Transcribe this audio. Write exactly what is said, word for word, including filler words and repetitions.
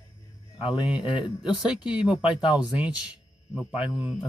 Além, é, eu sei que meu pai tá ausente, meu pai não,